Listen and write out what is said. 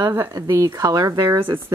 Love the color of theirs. It's